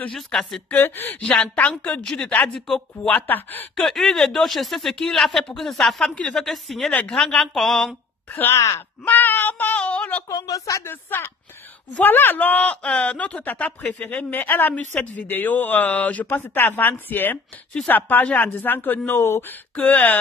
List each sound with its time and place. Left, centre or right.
0.1 s speech: centre
0.7 s speech: left
1.2 s a woman's voice: centre
3.7 s a woman's voice: centre
6.4 s speech: centre
8.5 s speech: left
9.0 s child singing: left
10.3 s speech: left
10.9 s speech: left
19.7 s speech: centre